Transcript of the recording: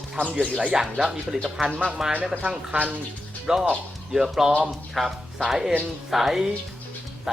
ทำเหยื่ออยู่หลายอย่างอยู่แล้วมีผลิตภัณฑ์มากมายแม้กระทั่งคันรอกเหยื่อปลอม ครับ สายเอ็นสาย